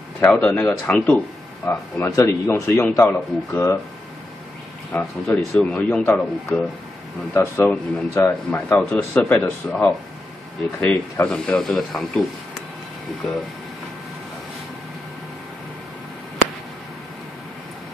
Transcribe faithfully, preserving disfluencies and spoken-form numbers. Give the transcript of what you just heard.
调的那个长度啊，我们这里一共是用到了五格啊，从这里是我们会用到了五格，嗯，到时候你们在买到这个设备的时候，也可以调整到这个长度五格。